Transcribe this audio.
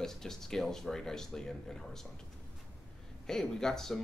It just scales very nicely and horizontally. Hey, we got some